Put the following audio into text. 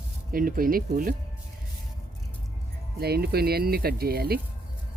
ఎండిపోయినాయి పూలు. ఇలా ఎండిపోయినాయి అన్నీ కట్ చేయాలి.